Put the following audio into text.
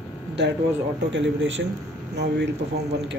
That was auto calibration. Now we will perform one.